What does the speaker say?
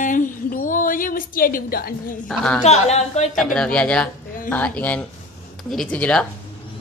Dua je mesti ada budak ni. Buka lah kau kan. Tak apa, biar je lah. Dengan jadi tu je lah.